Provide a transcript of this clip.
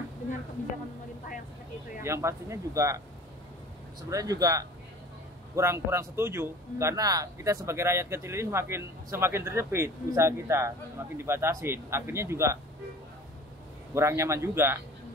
Dengan kebijakan pemerintah yang seperti itu ya? Yang pastinya juga sebenarnya juga kurang setuju karena kita sebagai rakyat kecil ini semakin terjepit usaha kita, semakin dibatasin. Akhirnya juga kurang nyaman juga.